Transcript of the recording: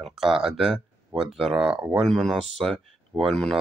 القاعدة والذراع والمنصة.